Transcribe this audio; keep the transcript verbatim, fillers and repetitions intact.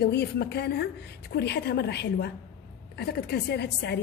وهي في مكانها تكون ريحتها مرة حلوة. أعتقد كان سعرها تسعة.